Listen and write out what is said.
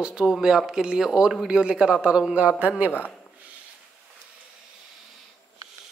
दोस्तों, मैं आपके लिए और वीडियो लेकर आता रहूँगा। धन्यवाद।